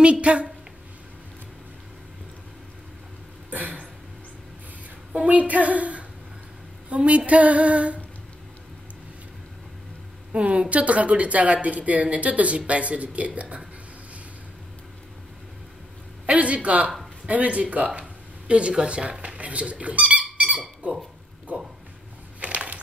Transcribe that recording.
見た。おみた。おみた。うん、ちょっと確率上がってきてるね。ちょっと失敗するけど。はい、藤子。はい、藤子。藤子ちゃん。はい、藤子ちゃん。行こう。行こう。ゴー。ゴー。